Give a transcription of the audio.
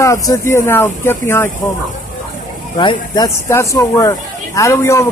Job, Cynthia. Now get behind Cuomo. Right? That's what we're. How do we overcome?